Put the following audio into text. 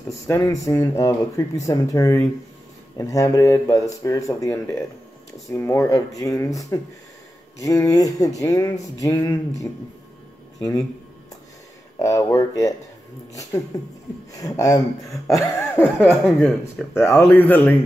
The stunning scene of a creepy cemetery inhabited by the spirits of the undead. See more of Jean's, Genie work at. I'm gonna skip that. I'll leave the link.